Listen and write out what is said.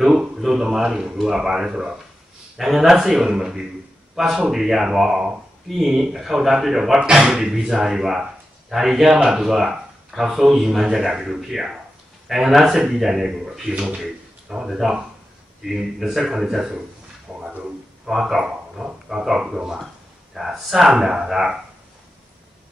တို့အလုပ်သမားတွေကိုလိုအပ်ပါလဲဆိုတော့ နိုင်ငံသားစစ်ရုံတွေမပြီးဘူး၊ passport တွေရသွားအောင် ပြီးရင်အထောက်အထားပြတဲ့ work permit တွေ visa တွေပါ ဒါတွေရမှ သူကနောက်ဆုံးရည်မှန်းချက်ကဒီလိုဖြစ်အောင် နိုင်ငံသားစစ်ပြီးတဲ့ကိုအဖြေမဟုတ်သေးနော်။ ဒါကြောင့်ဒီ29ချက်ဆိုဟိုမှာတို့သွားကောက်ပါနော်။ သွားကောက်ပြီးတော့မှဒါစနာက။